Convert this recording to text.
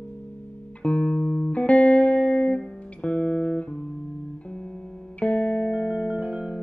(no speech)